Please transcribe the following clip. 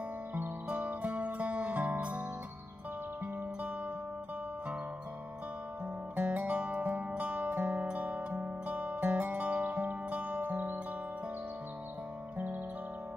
(no speech)